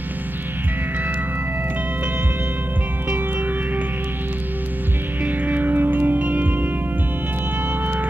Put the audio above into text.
(no speech)